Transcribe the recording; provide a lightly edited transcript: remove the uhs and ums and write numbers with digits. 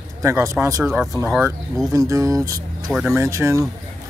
Thank our sponsors, Art from the Heart, Moving Dudes, Toy Dimension,